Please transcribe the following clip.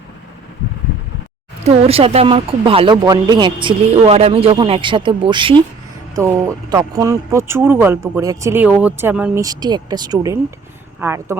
তো ওর সাথে আমার খুব ভালো বন্ডিং অ্যাকচুয়ালি। ও আর আমি যখন একসাথে বসি তো তখন প্রচুর গল্প করি। অ্যাকচুয়ালি ও হচ্ছে আমার মিষ্টি একটা স্টুডেন্ট। আর তোমার।